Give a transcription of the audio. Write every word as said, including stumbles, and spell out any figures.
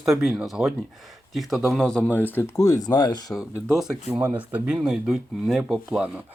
Стабільно, згодні. Ті, хто давно за мною слідкують, знають, що відосики у мене стабільно йдуть не по плану.